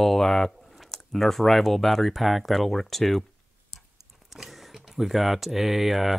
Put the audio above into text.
Nerf Rival battery pack, that'll work too. We've got a